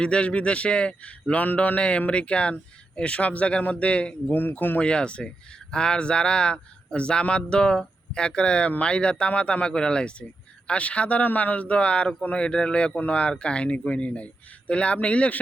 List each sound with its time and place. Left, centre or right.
0.0 s speech: left
4.4 s speech: left
4.8 s speech: left